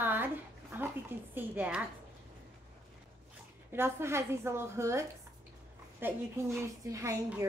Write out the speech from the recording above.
I hope you can see that. It also has these little hooks that you can use to hang your